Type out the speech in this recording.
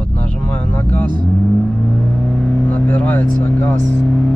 Вот нажимаю на газ, набирается газ.